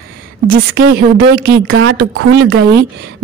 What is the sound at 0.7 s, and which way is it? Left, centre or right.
Speech, right.